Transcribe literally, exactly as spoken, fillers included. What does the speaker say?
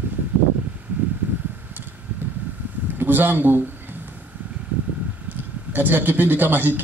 Ndugu zangu, katika kipindi kama hiki.